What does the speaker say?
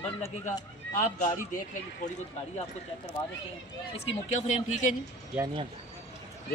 लगेगा। आप गाड़ी देख लें, थोड़ी बहुत गाड़ी आपको चेक करवा देते हैं। इसकी मुख्य फ्रेम ठीक है जी? जैनियन।